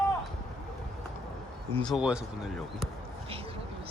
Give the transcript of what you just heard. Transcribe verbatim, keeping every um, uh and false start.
음소거해서 보내려고.